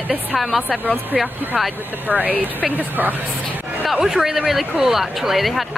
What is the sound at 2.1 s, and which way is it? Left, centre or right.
Speech, right.